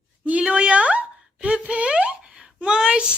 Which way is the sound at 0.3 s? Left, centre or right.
Right.